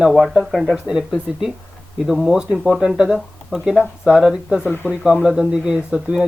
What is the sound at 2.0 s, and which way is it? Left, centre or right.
Speech, centre.